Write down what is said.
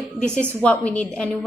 This is what we need anyway.